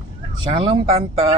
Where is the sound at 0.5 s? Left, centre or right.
Right.